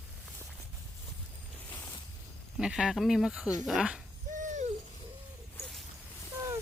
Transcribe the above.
นะคะ ก็มีมะเขือ